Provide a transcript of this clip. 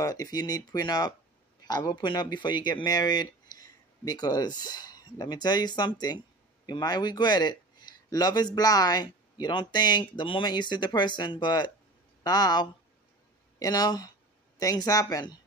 But if you need prenup, have a prenup before you get married, because let me tell you something, you might regret it. Love is blind. You don't think the moment you see the person, but now, you know, things happen.